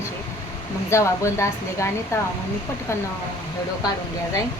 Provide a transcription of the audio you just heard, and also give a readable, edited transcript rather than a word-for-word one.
मग जेव्हा बंद असले गाणे तेव्हा मग मी पटकन व्हिडिओ काढून घ्या जाईन.